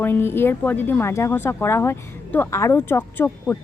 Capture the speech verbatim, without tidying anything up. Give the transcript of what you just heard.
করিনি। এরপর যদি মাজা ঘষা করা হয় তো আরও চকচক।